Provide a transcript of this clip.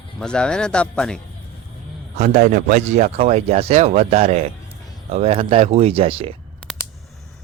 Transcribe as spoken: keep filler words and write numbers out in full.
મજા આવે ને તાપવાની? હંધાઈને ભજીયા ખવાઈ જશે વધારે, હવે હંધાઈ હુઈ જશે.